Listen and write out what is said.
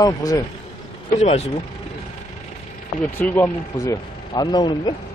한번 보세요. 끄지 마시고. 이거 들고 한번 보세요. 안 나오는데?